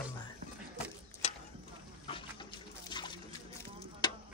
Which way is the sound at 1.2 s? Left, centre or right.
Left.